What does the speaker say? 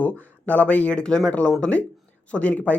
47 కిలోమీటర్లు ఉంటుంది. సో దీనికి పై